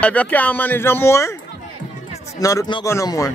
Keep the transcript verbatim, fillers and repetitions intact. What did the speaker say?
If you can't manage no more, no, no go no more.